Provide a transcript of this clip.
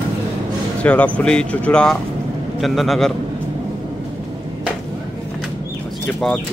Sheoraphuli, Chuchura, Chandannagar, इसके बाद।